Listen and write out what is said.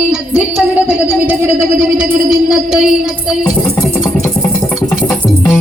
ദിത്തകിട തകതിമി തകിട തകതിമി തകിട തിന്നത്തൈ.